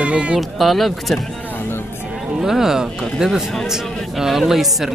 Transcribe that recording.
دابا قول الطلب كثر. والله هكاك دابا فهمت. الله يسر.